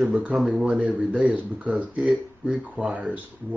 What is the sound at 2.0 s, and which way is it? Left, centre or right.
Speech, centre.